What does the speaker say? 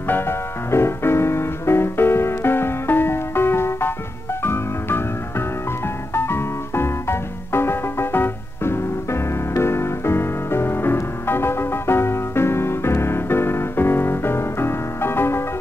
(no speech)